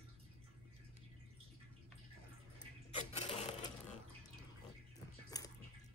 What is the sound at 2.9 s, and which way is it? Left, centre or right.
Sewing machine, left.